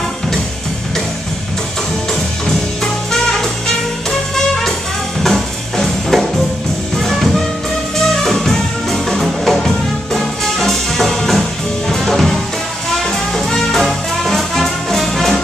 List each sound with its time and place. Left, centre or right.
2.4 s music: centre
5.2 s music: centre